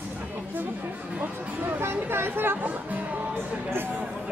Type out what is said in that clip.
Sen bir tane taraf.